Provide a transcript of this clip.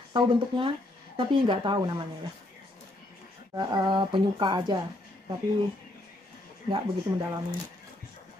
Tahu bentuknya, tapi nggak tahu namanya ya. Penyuka aja, tapi nggak begitu mendalami.